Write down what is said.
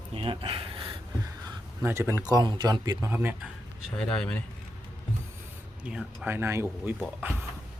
นี่ฮะ น่าจะเป็นกล้องวงจรปิดมั้งครับเนี่ย ใช้ได้ไหมเนี่ย นี่ฮะภายในโอ้โหเบาะ